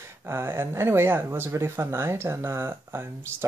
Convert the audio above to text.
And anyway, yeah, it was a really fun night, and I'm